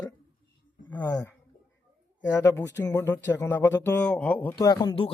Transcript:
হ্যাঁ, একটা boosting board হচ্ছে এখন আপাতত, হতো এখন দু।